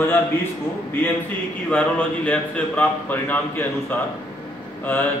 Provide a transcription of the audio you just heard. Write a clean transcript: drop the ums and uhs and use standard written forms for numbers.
2020 को बीएमसी की virology lab से प्राप्त परिणाम के अनुसार।